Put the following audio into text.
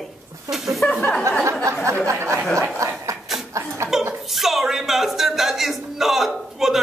Sorry, Master, that is not what I